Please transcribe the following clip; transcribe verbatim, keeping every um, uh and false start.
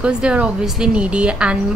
Because they are obviously needy and.